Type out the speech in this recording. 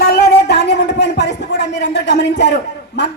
ధాన్యం ఉండిపోయిన పరిస్థితి కూడా మీరందరూ గమనించారు.